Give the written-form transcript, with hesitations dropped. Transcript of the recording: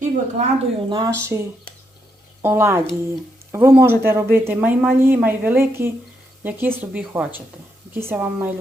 І викладую наші оладії. Ви можете робити май малі, май великі, які собі хочете, які ся вам май.